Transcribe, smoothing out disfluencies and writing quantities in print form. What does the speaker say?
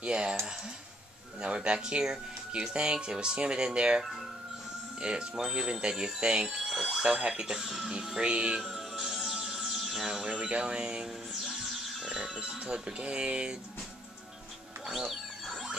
Yeah. Now we're back here. You think it was humid in there. It's more humid than you think. It's so happy to be free. Now, where are we going? This is Toad Brigade. Oh.